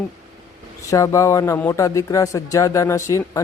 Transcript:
શાહ બાવાના મોટા દીકરા સજ્જાદા નશીન.